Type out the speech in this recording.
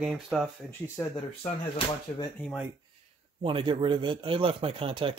Game stuff, and she said that her son has a bunch of it. He might want to get rid of it. I left my contact